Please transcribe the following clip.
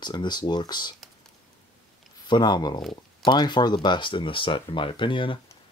And this looks phenomenal. By far the best in the set, in my opinion.